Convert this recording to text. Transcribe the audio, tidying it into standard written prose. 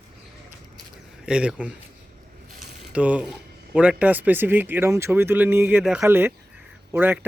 এই দেখুন, তো ওরা একটা স্পেসিফিক এরকম ছবি তুলে নিয়ে গিয়ে দেখালে ওরা একটা।